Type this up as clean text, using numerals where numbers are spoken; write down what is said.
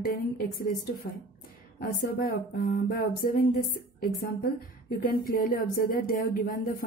Containing x raised to 5. So by observing this example, you can clearly observe that they have given the